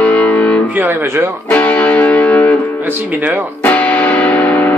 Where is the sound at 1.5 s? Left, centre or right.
Left.